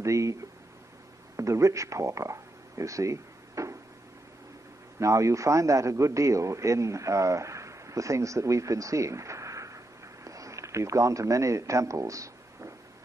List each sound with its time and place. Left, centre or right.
0.0 s speech: right
4.9 s a man's voice: right